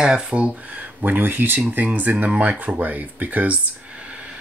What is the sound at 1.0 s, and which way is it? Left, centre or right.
Speech, right.